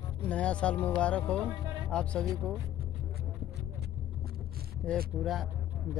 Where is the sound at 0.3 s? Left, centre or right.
Centre.